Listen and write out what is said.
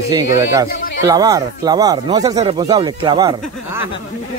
5 de acaso. Clavar, clavar, no hacerse responsable, clavar.